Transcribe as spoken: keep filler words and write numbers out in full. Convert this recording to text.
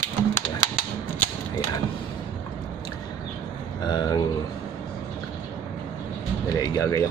Ayan. Ayan. Ang dali, igagaya.